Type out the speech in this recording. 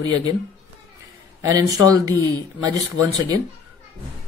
Again and install the Magisk once again.